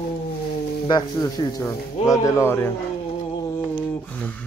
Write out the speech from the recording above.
Back to the Future, la DeLorean.